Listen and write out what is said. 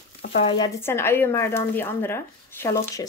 Of ja, dit zijn uien, maar dan die andere. Shallotjes.